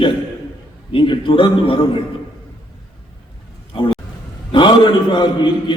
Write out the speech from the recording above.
நீங்கள் தொடர்ந்து வர வேண்டும். அவ்வளவு. நாகூர் ஹனீஃபா அவர்கள்.